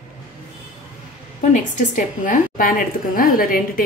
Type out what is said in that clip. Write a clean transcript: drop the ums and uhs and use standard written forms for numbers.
இப்போ next ஸ்டெப்புங்க, pan எடுத்துக்கோங்க. அதில் 2